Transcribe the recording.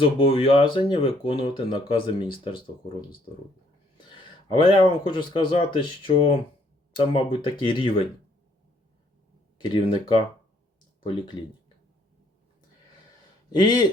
Зобов'язані виконувати накази Міністерства охорони здоров'я. Але я вам хочу сказати, що це, мабуть, такий рівень керівника поліклініки. І